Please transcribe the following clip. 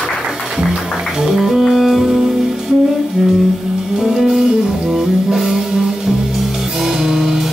(no speech)